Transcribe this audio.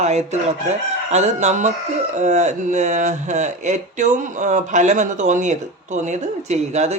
ആയത്തുകളൊക്കെ അത് നമുക്ക് ഏറ്റവും ഫലമെന്ന് തോന്നിയത് ചെയ്യുക. അത്.